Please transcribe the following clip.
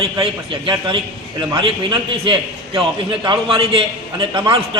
કઈ પછી 11 તારીખ. એટલે મારી એક વિનંતી છે કે ઓફિસને તાળું મારી દે અને તમામ.